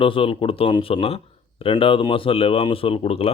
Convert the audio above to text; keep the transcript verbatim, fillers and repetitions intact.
கொடுத்தோம்னு சொன்னால் ரெண்டாவது மாதம் லெவாமிசோல் கொடுக்கலாம்.